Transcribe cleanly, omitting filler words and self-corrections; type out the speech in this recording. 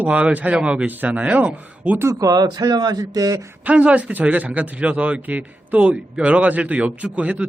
과학을 촬영하고 계시잖아요. O2 과학 촬영하실 때 판수하실 때 저희가 잠깐 들려서 이렇게 또 여러 가지를 또 엿줍고 해도.